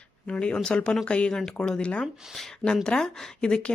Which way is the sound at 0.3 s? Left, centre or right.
Left.